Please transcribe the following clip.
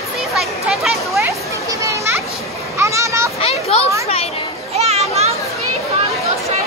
It's like 10 times worse. Thank you very much. And Ghost Rider. Yeah, and Knott's Berry Farm Ghost Rider.